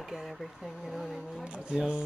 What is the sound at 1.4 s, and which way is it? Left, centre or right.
Speech, centre.